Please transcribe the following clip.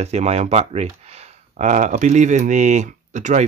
Lithium ion battery. I'll be leaving the drive.